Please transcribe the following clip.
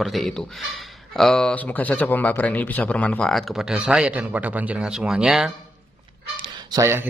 Seperti itu. Semoga saja pemaparan ini bisa bermanfaat kepada saya dan kepada panjenengan semuanya. Saya.